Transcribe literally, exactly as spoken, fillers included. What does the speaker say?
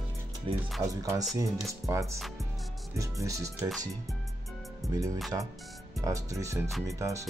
Please, as you can see in this part, this place is thirty millimeter, that's three centimeters. So